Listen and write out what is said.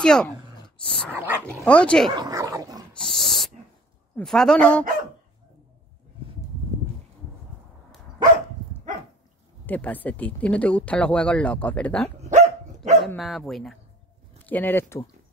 Oye. Enfado no. ¿Te pasa a ti? A ti no te gustan los juegos locos, ¿verdad? Tú eres más buena. ¿Quién eres tú?